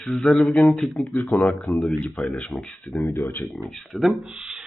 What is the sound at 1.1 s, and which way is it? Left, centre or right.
Speech, left.